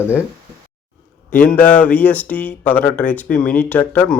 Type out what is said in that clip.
இந்த VST 18 HP mini tractor.